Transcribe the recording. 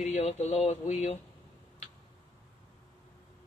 Video if the Lord's will.